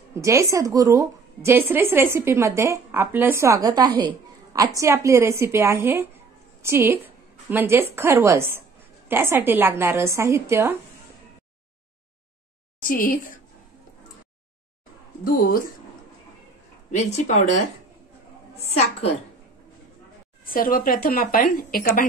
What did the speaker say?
जय सद्गुरू जयश्रीस रेसिपीमध्ये आपलं स्वागत आहे. आजची आपली रेसिपी आहे चीक म्हणजेच खरवस. त्यासाठी लागणारं साहित्य चीक, दूध, वेलची पावडर, साखर. सर्वप्रथम आपण एका